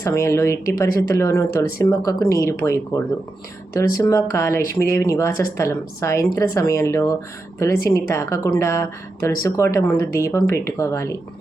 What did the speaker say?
సమయంలో ఎట్టి పరిస్థితుల్లోనూ తులసి మొక్కకు నీరు పోయకూడదు. తులసి మొక్క లక్ష్మీదేవి నివాస స్థలం. సాయంత్రం సమయంలో తులసిని తాకకుండా తులసి కోట ముందు దీపం పెట్టుకోవాలి.